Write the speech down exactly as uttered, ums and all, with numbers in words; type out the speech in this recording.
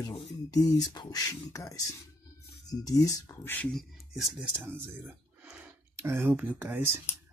In this portion, guys. In this portion is less than zero. I hope you guys.